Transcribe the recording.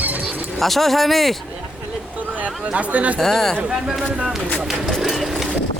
আসো সায়নী। হ্যাঁ।